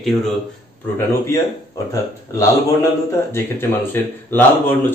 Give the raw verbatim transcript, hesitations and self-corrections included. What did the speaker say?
একটি হলো প্রোটানোপিয়া অর্থাৎ লাল বর্ণান্ধতা, যেক্ষেত্রে মানুষের লাল বর্ণ।